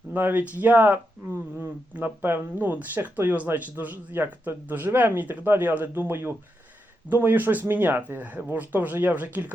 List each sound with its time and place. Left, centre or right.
0.1 s speech: right